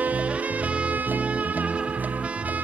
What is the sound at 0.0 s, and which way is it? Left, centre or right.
Music, right.